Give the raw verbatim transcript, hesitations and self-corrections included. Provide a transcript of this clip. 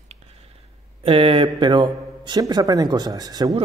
Eh, pero siempre se aprenden cosas, seguro.